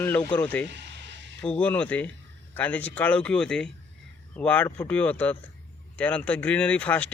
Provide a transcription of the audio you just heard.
लवकर होते, फुगवण होते, कांद्याची काळोखी होते, वाढ फुटवे होतात, त्यानंतर ग्रीनरी फास्ट.